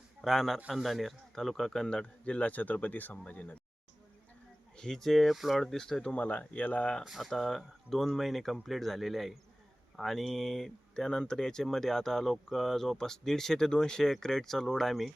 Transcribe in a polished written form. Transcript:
राहणार अंधानेर, तालुका कन्नड, जिल्हा छत्रपती संभाजीनगर. ही जे प्लॉट दिसतोय तुम्हाला, याला आता 2 महिने कंप्लीट झालेले आहे आणि त्यानंतर याच्यामध्ये आता लोक जवळपास 150 ते 200 क्रेटचा लोड आम्ही.